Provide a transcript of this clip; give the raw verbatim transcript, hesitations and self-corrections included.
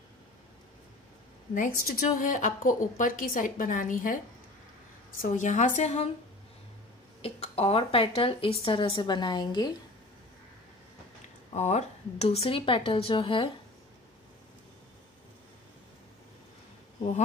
Next जो है आपको ऊपर की साइड बनानी है। सो, यहाँ से हम एक और पेटल इस तरह से बनाएंगे और दूसरी पेटल जो है वो हम।